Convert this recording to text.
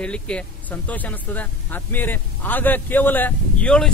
ಹೇಳಲಿಕ್ಕೆ ಸಂತೋಷ ಅನಿಸ್ತದ. ಆತ್ಮೀಯರೇ, ಆಗ ಕೇವಲ 7.